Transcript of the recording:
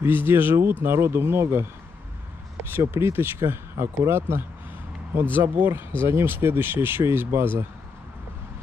Везде живут, народу много. Все плиточка, аккуратно. Вот забор, за ним следующая еще есть база.